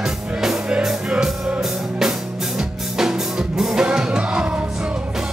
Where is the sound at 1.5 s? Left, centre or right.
Centre.